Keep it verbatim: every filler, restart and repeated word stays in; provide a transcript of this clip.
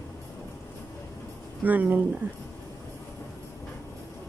Ну, не знаю.